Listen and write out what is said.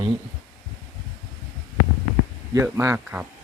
เยอะมากครับ